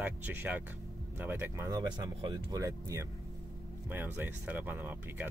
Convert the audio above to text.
Tak czy siak, nawet jak ma nowe samochody dwuletnie, mają zainstalowaną aplikację.